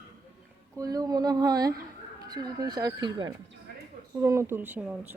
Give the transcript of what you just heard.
করলেও মনে হয় কিছু জিনিস আর ফিরবে না। পুরনো তুলসী মঞ্চ।